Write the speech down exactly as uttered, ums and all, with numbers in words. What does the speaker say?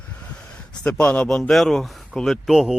Степана Бандеру, коли того.